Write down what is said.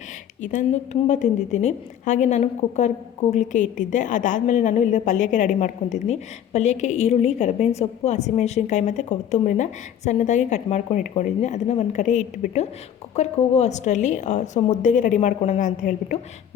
ಇದನ್ನು ತುಂಬ ತಿಂದಿದ್ದೀನಿ. ಹಾಗೆ ನಾನು ಕುಕ್ಕರ್ ಕೂಗಲಿಕ್ಕೆ ಇಟ್ಟಿದ್ದೆ. ಅದಾದಮೇಲೆ ನಾನು ಇಲ್ಲಿ ಪಲ್ಯಕ್ಕೆ ರೆಡಿ ಮಾಡ್ಕೊತಿದ್ದೀನಿ. ಪಲ್ಯಕ್ಕೆ ಈರುಳ್ಳಿ, ಕರಿಬೇವಿನ ಸೊಪ್ಪು, ಹಸಿಮೆಣ್ಸಿನ್ಕಾಯಿ ಮತ್ತು ಕೊತ್ತಂಬರಿನ ಸಣ್ಣದಾಗಿ ಕಟ್ ಮಾಡ್ಕೊಂಡು ಇಟ್ಕೊಂಡಿದ್ದೀನಿ. ಅದನ್ನು ಒಂದು ಕಡೆ ಇಟ್ಬಿಟ್ಟು ಕುಕ್ಕರ್ ಕೂಗೋ ಅಷ್ಟರಲ್ಲಿ ಸೊ ಮುದ್ದೆಗೆ ರೆಡಿ ಮಾಡ್ಕೊಳೋಣ ಅಂತ ಹೇಳಿಬಿಟ್ಟು.